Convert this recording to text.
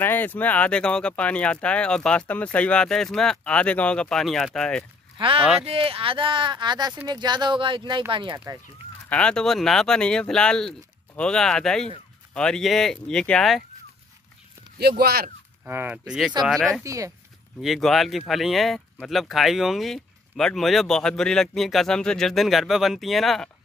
रहे हैं इसमें आधे गांव का पानी आता है, और वास्तव में सही बात है, इसमें आधे गांव का पानी आता है। हाँ, आधा से में ज्यादा होगा, इतना ही पानी आता है इसमें। हाँ, तो वो नापा नहीं है फिलहाल, होगा आधा ही। और ये क्या है? ये ग्वार। हाँ, तो ये ग्वार है, ये ग्वार की फली है, मतलब खाई भी होंगी, बट मुझे बहुत बुरी लगती है कसम से। जिस दिन घर पे बनती है ना।